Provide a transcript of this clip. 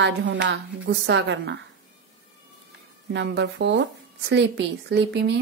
होना, गुस्सा करना। Number 4, sleepy. Sleepy mean